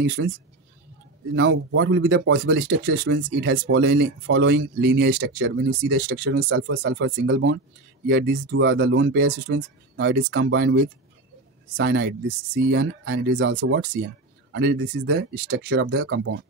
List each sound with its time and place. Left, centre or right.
0.2 s speech: right